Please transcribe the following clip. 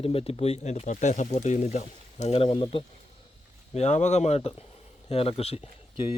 പറ്റിപ്പോയി, അതിന്റെ തട്ടയെ സപ്പോർട്ട് ചെയ്യുന്നില്ല. അങ്ങനെ വന്നിട്ട് വ്യാപകമായിട്ട് ഏലകൃഷിക്ക്.